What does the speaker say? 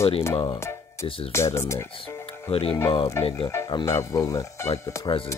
Hoodie Mob, this is Vetements. Hoodie Mob, nigga, I'm not rolling like the president.